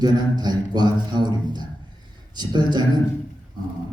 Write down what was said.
출연한 다윗과 사울입니다. 18장은